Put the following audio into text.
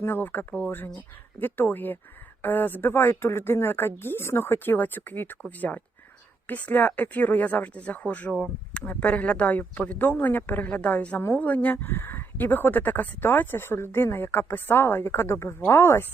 Неловке положення. В итоге збивають ту людину, яка дійсно хотіла цю квітку взяти. Після ефіру я завжди заходжу, переглядаю повідомлення, переглядаю замовлення. І виходить така ситуація, що людина, яка писала, яка добивалась,